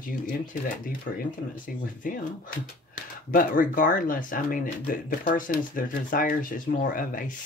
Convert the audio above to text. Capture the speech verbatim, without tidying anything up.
You into that deeper intimacy with them. But regardless, I mean, the, the person's, their desires is more of a